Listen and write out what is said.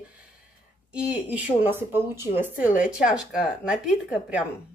И еще у нас и получилась целая чашка напитка, прям.